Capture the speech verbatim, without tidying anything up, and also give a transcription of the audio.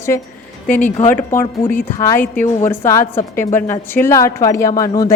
છે, તેની ઘટ પણ પૂરી થાય તેવો વરસાદ સપ્ટેમ્બરના છેલ્લા અઠવાડિયામાં નોંધાઈ.